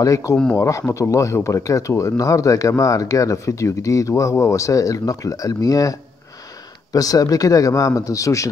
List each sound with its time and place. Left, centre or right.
0.0 s speech: left